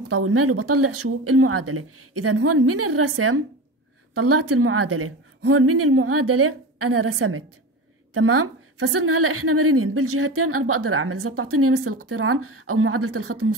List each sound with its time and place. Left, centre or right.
0.1 s a woman's voice: right